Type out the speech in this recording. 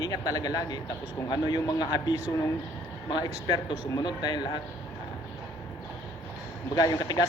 Ingat talaga lagi. Tapos kung ano yung mga abiso ng mga eksperto, sumunod tayong lahat. Kumbaga yung katigasan.